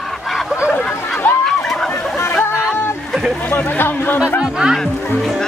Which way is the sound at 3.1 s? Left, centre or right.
Centre.